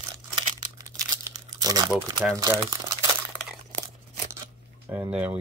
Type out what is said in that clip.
One of Bo-Katan's guys. And then we